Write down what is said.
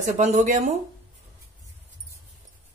से बंद हो गया मुंह।